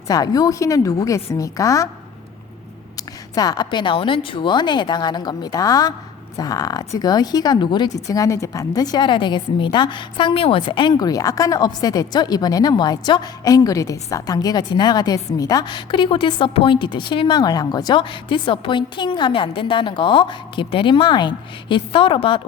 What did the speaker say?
자, 요 he는 누구겠습니까? 자, 앞에 나오는 주어에 해당하는 겁니다. 자, 지금 he가 누구를 지칭하는지 반드시 알아야 되겠습니다. 상민 was angry. 아까는 upset 됐죠? 이번에는 뭐 했죠? angry 됐어. 단계가 진화가 됐습니다. 그리고 disappointed, 실망을 한 거죠. disappointing 하면 안 된다는 거 keep that in mind. He thought about